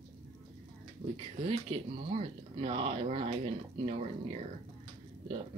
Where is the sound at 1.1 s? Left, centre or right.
Right.